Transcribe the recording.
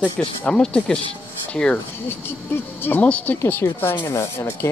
I'm gonna stick this here. I'm gonna stick this here thing in a can.